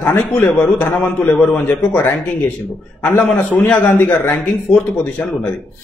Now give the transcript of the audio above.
ధనికులు ఎవరు, ధనవంతులు ఎవరు అని చెప్పి ఒక ర్యాంకింగ్ చేసిండ్రు. అందులో మన సోనియా గాంధీ గారి ర్యాంకింగ్ 4th పొజిషన్లో ఉన్నది.